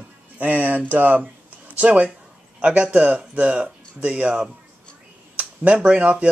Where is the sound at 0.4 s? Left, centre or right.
Right.